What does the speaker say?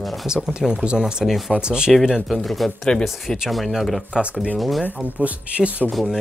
Hai să continuăm cu zona asta din față. Și evident, pentru că trebuie să fie cea mai neagră cască din lume, am pus și sucru.